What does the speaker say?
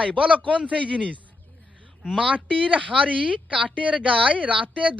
বলো কোন সেই জিনিস? মাটির হাড়ি কাঠের গায়ে, রাতে।